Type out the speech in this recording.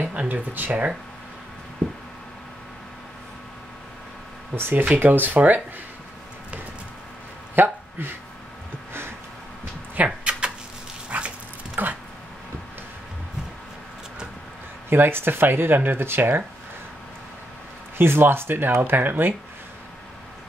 Under the chair. We'll see if he goes for it. Yep. Here. Rocket, go on. He likes to fight it under the chair. He's lost it now, apparently.